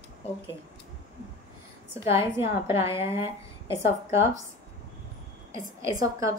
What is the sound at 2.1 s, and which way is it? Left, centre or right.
Speech, centre.